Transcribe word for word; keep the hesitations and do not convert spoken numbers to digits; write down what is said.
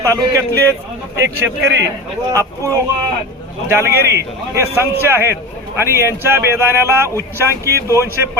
तालुक्यातलेच एक शेतकरी अप्पू जालगेरी हे संघचे आहेत आणि यांच्या बेदाण्याला उच्चांकी दोनशे.